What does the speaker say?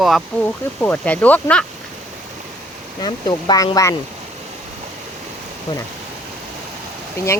อปูคือโพดแต่ดกเนาะ น้ำตกบางวัน พู้นน่ะ เป็นหยัง